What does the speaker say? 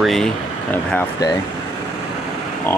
Free kind of half day.